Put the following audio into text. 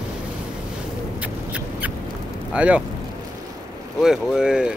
आ जाओ। ओए होए।